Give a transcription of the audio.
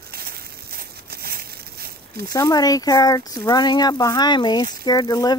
And somebody starts running up behind me, scared the living.